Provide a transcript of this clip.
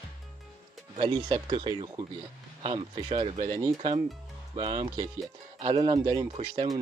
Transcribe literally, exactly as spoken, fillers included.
ولی سبک خیلی خوبیه، هم فشار بدنی کم و هم کیفیت. الان هم داریم کشتمون.